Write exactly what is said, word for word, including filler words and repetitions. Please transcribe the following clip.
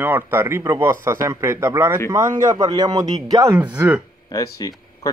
Volta riproposta sempre da Planet Sì. Manga, parliamo di Gantz. Eh sì, qua.